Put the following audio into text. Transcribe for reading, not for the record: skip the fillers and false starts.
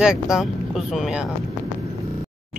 Sıcaktan kuzum ya.